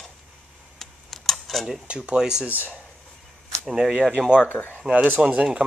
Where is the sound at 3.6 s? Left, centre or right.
Centre.